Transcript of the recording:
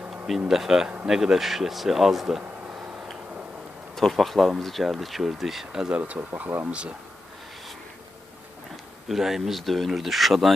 Min dəfə nə qədər şükür etsək azdır. Torpaqlarımızı gəldik, gördük, Əzəli torpaqlarımızı. Ürəyimiz döyünürdü Şuşadan.